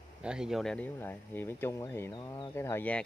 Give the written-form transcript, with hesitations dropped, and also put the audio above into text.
Đó thì vô để điếu lại. Thì nói chung thì nó cái thời gian.